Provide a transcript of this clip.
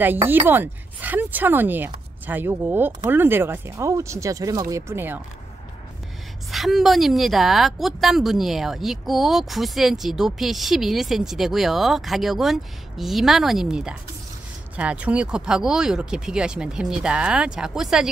자, 2번 3,000원이에요. 자, 요거 얼른 데려가세요. 아우, 진짜 저렴하고 예쁘네요. 3번입니다. 꽃단분이에요. 입구 9cm, 높이 11cm 되고요. 가격은 20,000원입니다. 자, 종이컵하고 이렇게 비교하시면 됩니다. 자, 꽃사지.